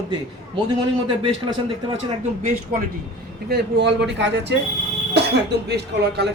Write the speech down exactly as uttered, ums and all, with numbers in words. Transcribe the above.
মধ্যে মধুমণির মধ্যে best collection দেখতে পাচ্ছেন, একদম বেস্ট কোয়ালিটি, ঠিক আছে? পুরো অল বডি কাজ আছে, একদম best colour collection.